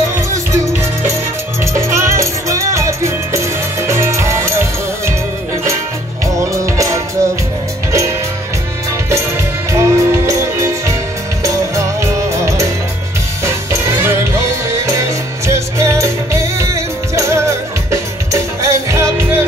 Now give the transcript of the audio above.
Lovers do. I swear I do. I have heard all about love land. All this heart, where loneliness just can't enter and happiness.